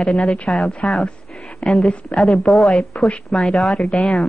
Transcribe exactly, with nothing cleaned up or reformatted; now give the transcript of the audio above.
At another child's house, and this other boy pushed my daughter down.